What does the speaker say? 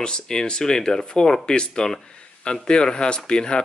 In cylinder 4 piston, and there has been.